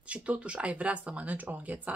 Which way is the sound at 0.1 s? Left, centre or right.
Right.